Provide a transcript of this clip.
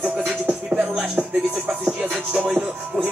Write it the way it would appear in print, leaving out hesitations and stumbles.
Eu cansei de cuspir pérolas, levei seus passos dias antes do amanhã. Com